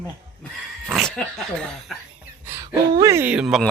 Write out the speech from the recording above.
แม่ตัวว่า อุ้ยบัง